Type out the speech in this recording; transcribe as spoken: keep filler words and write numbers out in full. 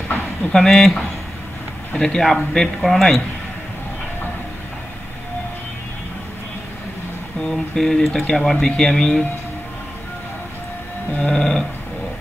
ওখানে এটাকে আপডেট করা নাই হোম পেজ, এটাকে আবার দেখি আমি।